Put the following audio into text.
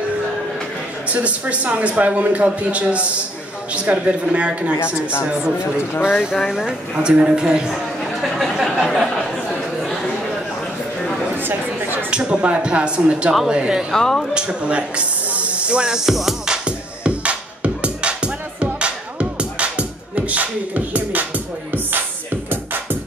So this first song is by a woman called Peaches. She's got a bit of an American accent, so hopefully Where are you going there? I'll do it okay. Triple bypass on the double A. Okay. Oh. Triple X. You want to swap? Want to swap? Oh. Make sure you can hear me before you speak up.